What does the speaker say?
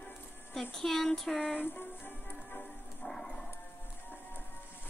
The canter.